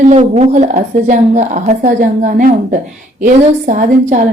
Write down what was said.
ఊహలు అసహజంగానే ఉంటాయి. ఏదో సాధించాలని.